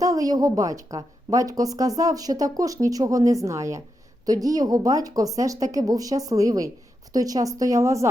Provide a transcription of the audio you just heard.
Його батька. Батько сказав, що також нічого не знає. Тоді його батько все ж таки був щасливий. В той час стояла.